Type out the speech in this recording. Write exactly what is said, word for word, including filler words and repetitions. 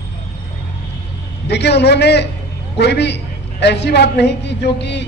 देखिए, उन्होंने कोई भी ऐसी बात नहीं की जो कि।